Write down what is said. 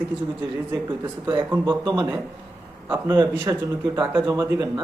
কিছু কিছু রিজেক্ট হইতেছে। তো এখন বর্তমানে আপনারা ভিসার জন্য কেউ টাকা জমা দিবেন না।